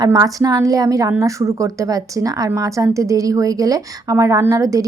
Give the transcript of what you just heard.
আর মাছ না আনলে আমি রান্না শুরু করতে পারছি না, আর মাছ আনতে দেরি হয়ে গেলে আমার রান্নারও দেরি।